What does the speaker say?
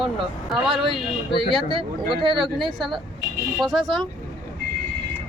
আমার ওই ইয়াতে গোঠের ওখানে প্রশাসন।